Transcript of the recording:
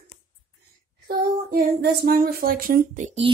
So, yeah, that's my reflection. The